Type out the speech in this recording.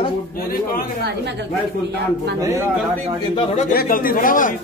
भाजी, मैं गलती मैं सुल्तानपुर। नहीं, गलती इतना थोड़ा, ये गलती थोड़ा वा।